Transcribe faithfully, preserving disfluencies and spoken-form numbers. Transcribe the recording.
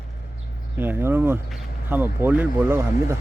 예, 여러분 한번 볼일 보려고 합니다.